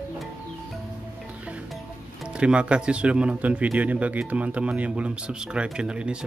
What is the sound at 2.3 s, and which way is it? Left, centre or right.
Speech, centre.